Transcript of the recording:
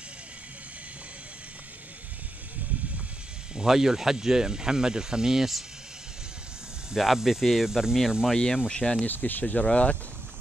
وهيو الحج محمد الخميس بيعبي في برميل مية مشان يسقي الشجرات.